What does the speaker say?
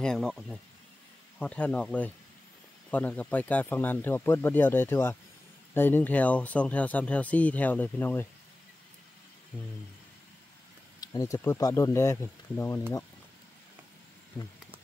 ແຮງເນາະ ນີ້ ຮອດແຖວນອກເລີຍ. ຝັ່ງນັ້ນກໍໄປກາຍຝັ່ງນັ້ນ ຖືວ່າເປີດບາດດຽວໄດ້ ຖືວ່າໄດ້ໜຶ່ງແຖວ ສອງແຖວ ສາມແຖວ ສີ່ແຖວເລີຍພີ່ນ້ອງເອີຍ. ອັນນີ້ຈະເປີດປະດົນແດ່ພີ່ນ້ອງ ອັນນີ້ເນາະ.